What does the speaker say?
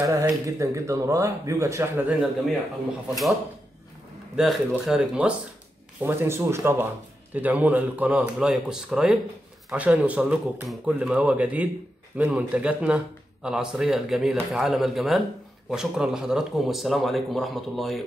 سعرها هايل جدا جدا ورائع. بيوجد شحن لدينا لجميع المحافظات داخل وخارج مصر. وما تنسوش طبعا تدعمونا للقناة ب like و subscribe عشان يوصل لكم كل ما هو جديد من منتجاتنا العصرية الجميلة في عالم الجمال. وشكرا لحضراتكم، والسلام عليكم ورحمة الله.